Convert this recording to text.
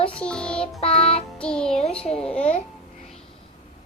ชีปาจิ๋วฉือ。